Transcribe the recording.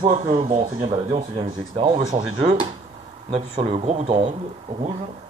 Fois que bon, on s'est bien baladé, on s'est bien amusé, etc. On veut changer de jeu. On appuie sur le gros bouton rouge.